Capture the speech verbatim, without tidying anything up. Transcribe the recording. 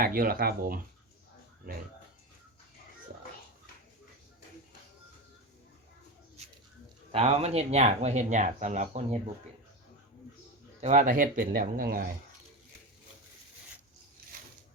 ากอยู่หรอครับผม หนึ่ง สอง ถามว่ามันเฮ็ดยากว่าเฮ็ดยากสำหรับคนเฮ็ดบ่เป็น แต่ว่าถ้าเฮ็ดเป็นแล้วมันก็ง่าย